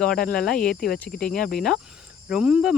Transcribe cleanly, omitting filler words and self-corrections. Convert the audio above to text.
கார்டன்லலாம் ஏற்றி வச்சுக்கிட்டீங்க அப்படின்னா ரொம்ப